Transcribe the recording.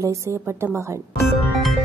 கொலை செய்யப்பட்ட மகன்.